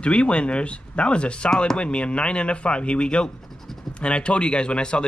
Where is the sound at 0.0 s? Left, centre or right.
Left.